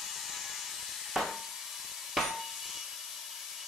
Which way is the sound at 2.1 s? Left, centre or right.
Centre.